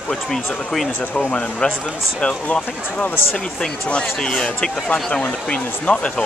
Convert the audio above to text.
Which means that the Queen is at home and in residence. Although I think it's a rather silly thing to actually take the flag down when the Queen is not at home.